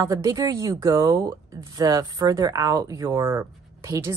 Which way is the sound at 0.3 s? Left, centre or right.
Right.